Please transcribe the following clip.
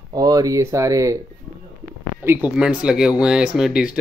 और ये सारे इक्विपमेंट्स लगे हुए हैं इसमें।